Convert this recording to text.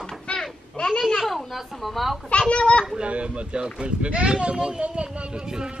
Не, не, не. Има у нас, ама малка. Седнала. Е, ма тя ако е с две колета може. С четири.